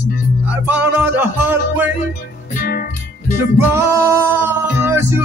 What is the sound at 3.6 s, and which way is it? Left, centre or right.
Music, centre.